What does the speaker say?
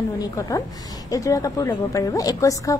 নুনি কটন এইযোৰা কাপোৰ ল'ব পাৰিব 2100।